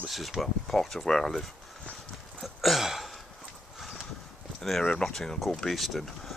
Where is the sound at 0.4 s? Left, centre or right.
Centre.